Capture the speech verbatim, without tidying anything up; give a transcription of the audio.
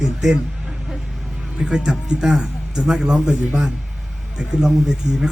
ตื่นเต้น ไม่ค่อยจับกีตาร์ส่วนมากจะร้องแต่อยู่บ้าน แต่ขึ้นร้องบนเวทีไม่